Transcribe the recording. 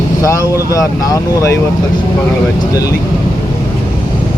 1450 ಲಕ್ಷ ರೂಪಾಯಿಗಳ ವೆಚ್ಚದಲ್ಲಿ.